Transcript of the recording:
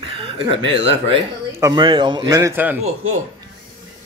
I got a minute left, right? A minute 10. Cool, cool.